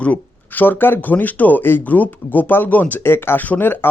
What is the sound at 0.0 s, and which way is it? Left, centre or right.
Speech, left.